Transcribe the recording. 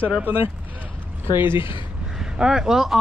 That are up in there. Crazy. All right, well,